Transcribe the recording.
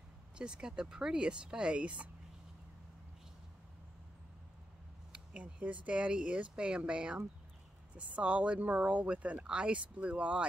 Just got the prettiest face. And his daddy is Bam Bam. It's a solid merle with an ice blue eye.